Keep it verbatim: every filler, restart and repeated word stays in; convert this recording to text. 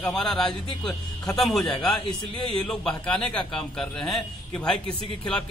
हमारा राजनीति खत्म हो जाएगा, इसलिए ये लोग बहकाने का काम कर रहे हैं कि भाई किसी के खिलाफ।